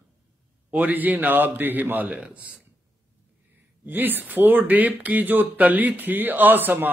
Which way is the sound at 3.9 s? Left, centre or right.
Right.